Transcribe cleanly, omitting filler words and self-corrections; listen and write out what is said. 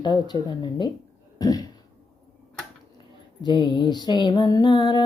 వచ్చేదానండి. Jai Srimannarayana.